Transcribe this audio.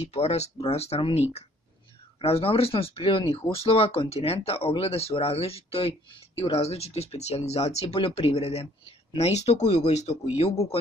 Porast broja stanovnika. Raznovrsnost prirodnih uslova kontinenta ogleda se u različitoj specijalizaciji poljoprivrede. Na istoku, jugoistoku i jugu.